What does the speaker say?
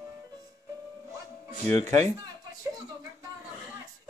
You okay?